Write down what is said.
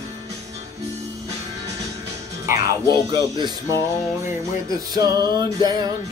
I woke up this morning with the sun down.